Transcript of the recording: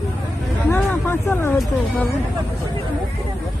না না, 5 তলা হতো ভালো।